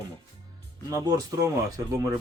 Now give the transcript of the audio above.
Набор Строма, свердлом.